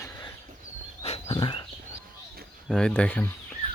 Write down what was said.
এই দেখেন।